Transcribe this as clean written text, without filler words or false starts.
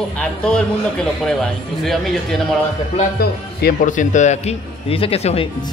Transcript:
A todo el mundo que lo prueba, inclusive a mí, yo estoy enamorado de este plato, 100% de aquí. Y dice que se